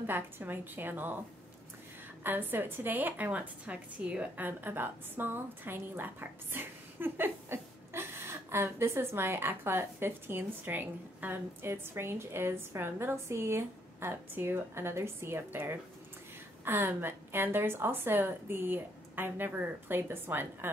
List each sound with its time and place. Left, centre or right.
0.0 s a woman's voice: right
2.2 s a woman's voice: right